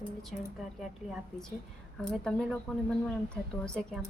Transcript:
તમને જાણકારી આટલી આપી છે. હવે તમને લોકોને મનમાં એમ થતું હશે કે આમાં.